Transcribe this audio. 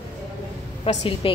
ପୁରା seal pack.